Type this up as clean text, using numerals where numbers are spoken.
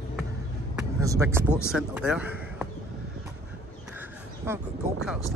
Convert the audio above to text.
There's a big sports centre there. Oh, I've got go-karts.